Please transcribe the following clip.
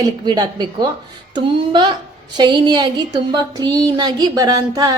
Liquid ಹಾಕಬೇಕು. ತುಂಬ ಶೈನಿಯಾಗಿ, ತುಂಬ ಕ್ಲೀನಾಗಿ ಬರೋಂಥ.